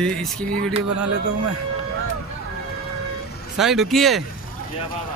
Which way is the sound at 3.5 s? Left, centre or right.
Centre.